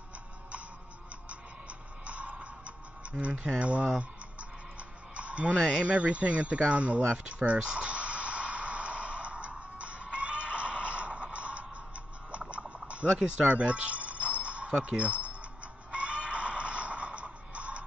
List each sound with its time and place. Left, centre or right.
2.0 s music: right
5.1 s a sound: right
5.8 s speech: right
7.5 s speech: centre
7.8 s music: right
10.1 s neigh: right
11.3 s music: right
13.1 s speech: centre
13.5 s music: right
14.7 s speech: centre
15.0 s speech: right
15.9 s music: right